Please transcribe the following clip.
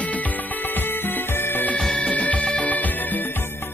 (no speech)